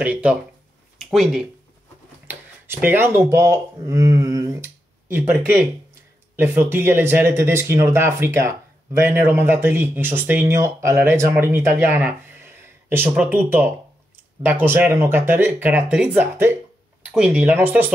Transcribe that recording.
Scritto. Quindi, spiegando un po' il perché le flottiglie leggere tedesche in Nord Africa vennero mandate lì in sostegno alla Regia Marina Italiana e soprattutto da cos'erano caratterizzate, quindi la nostra storia.